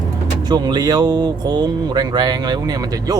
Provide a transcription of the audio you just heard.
ช่วงเลี้ยวโค้งแรงๆอะไรพวกเนี้ยมันจะโย